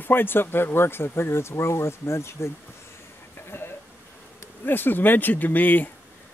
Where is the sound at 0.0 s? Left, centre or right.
Left.